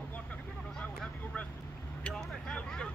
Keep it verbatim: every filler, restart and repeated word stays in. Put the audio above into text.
Walk up because I will have you arrested. Get off the field.